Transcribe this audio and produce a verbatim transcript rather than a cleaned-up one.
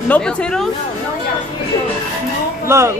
No potatoes? No, no potatoes. No. Look,